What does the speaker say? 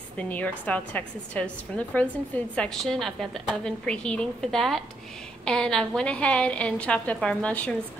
The New York style Texas toast from the frozen food section. I've got the oven preheating for that. And I went ahead and chopped up our mushrooms.